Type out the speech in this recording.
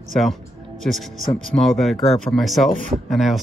So just something small that I grabbed for myself, and I also